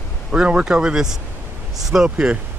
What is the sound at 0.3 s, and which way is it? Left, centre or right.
Speech, centre.